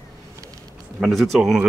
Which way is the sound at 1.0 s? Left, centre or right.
Centre.